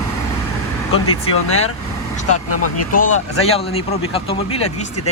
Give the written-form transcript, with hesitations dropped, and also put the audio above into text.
Кондиціонер, штатна магнітола, заявлений пробіг автомобіля 210.